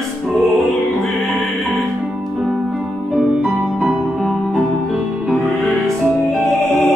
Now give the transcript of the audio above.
Rispondi.